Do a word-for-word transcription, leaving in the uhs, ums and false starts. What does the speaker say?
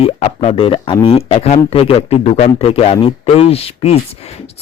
আপনাদের আমি এখান থেকে একটি দোকান থেকে আমি তেইশ পিস।